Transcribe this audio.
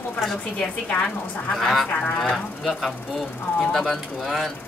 Mau produksi jersey kan, mau usaha kan sekarang? Enggak kampung. Oh. Minta bantuan.